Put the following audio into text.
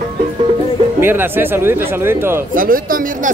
Mirna C, saluditos, saluditos. Saludito a Mirna.